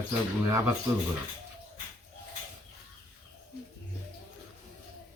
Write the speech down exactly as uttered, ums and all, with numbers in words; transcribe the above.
আবাদ করবো না।